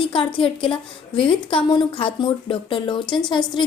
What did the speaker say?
કાળથી અટકેલા વિવિધ કામોનું ખાતમુહૂર્ત ડોક્ટર લોચન શાસ્ત્રી.